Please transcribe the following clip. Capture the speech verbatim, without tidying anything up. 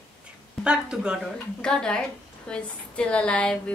Back to Goddard. Goddard, who is still alive. We